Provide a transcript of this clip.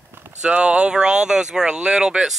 So overall, those were a little bit